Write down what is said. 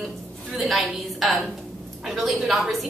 through the 90s, and really they're not receiving.